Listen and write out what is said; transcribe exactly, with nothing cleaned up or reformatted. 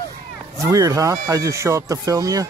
It's weird, huh? I just show up to film you.